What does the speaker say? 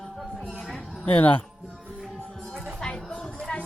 นี่นะ มันจะใส่ตู้ไม่ได้